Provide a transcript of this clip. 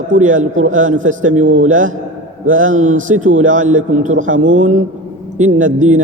Kuriyel Kur'anu festemi'u leh ve ensitu leallekum turhamun. İnned dîne.